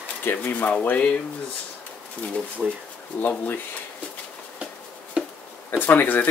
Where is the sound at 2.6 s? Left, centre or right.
Centre.